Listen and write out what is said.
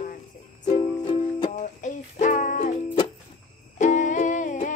1, 2, 3, 4, if I.